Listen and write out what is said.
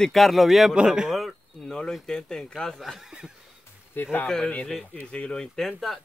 Masticarlo bien, por favor, no lo intente en casa. Sí, está buenísimo. Y si lo intenta,